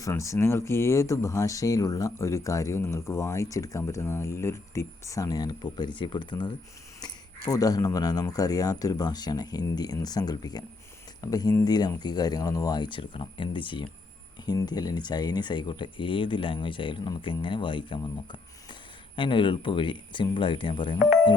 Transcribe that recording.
Friends, നിങ്ങൾക്ക് ഏത് ഭാഷയിലുള്ള ഒരു കാര്യവും നിങ്ങൾക്ക് വായിച്ചെടുക്കാൻ പറ്റുന്ന നല്ലൊരു ടിപ്സാണ് ഞാനിപ്പോൾ പരിചയപ്പെടുത്തുന്നത്. ഇപ്പോൾ ഉദാഹരണം പറഞ്ഞാൽ നമുക്കറിയാത്തൊരു ഭാഷയാണ് ഹിന്ദി എന്ന് സങ്കല്പിക്കാം. അപ്പോൾ ഹിന്ദിയിൽ നമുക്ക് ഈ കാര്യങ്ങളൊന്ന് വായിച്ചെടുക്കണം. എന്ത് ചെയ്യും? ഹിന്ദി അല്ലെങ്കിൽ ചൈനീസ് ആയിക്കോട്ടെ, ഏത് ലാംഗ്വേജ് ആയാലും നമുക്ക് എങ്ങനെ വായിക്കാമെന്ന് നോക്കാം. അതിനൊരു എളുപ്പ വഴി സിമ്പിളായിട്ട് ഞാൻ പറയുന്നു.